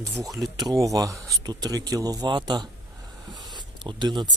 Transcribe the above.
Двохлітрова, 103 кВт, 11.